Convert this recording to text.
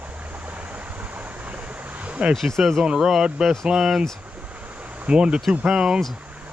Actually says on the rod, best lines, 1 to 2 pounds.